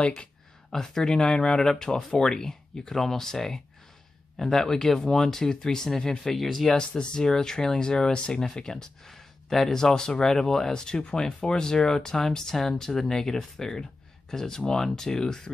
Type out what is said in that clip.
Like a 39 rounded up to a 40, you could almost say. And that would give 1, 2, 3 significant figures. Yes, this zero trailing zero is significant. That is also writable as 2.40 times 10 to the negative third, because it's 1, 2, 3.